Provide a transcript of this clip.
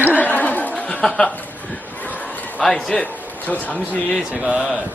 아, 이제 저 잠시 제가.